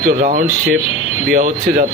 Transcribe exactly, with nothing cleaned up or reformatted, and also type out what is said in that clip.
একটু round shape দেওয়া হচ্ছে যাতে।